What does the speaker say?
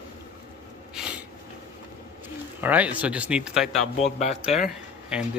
All right, so just need to tighten that bolt back there, and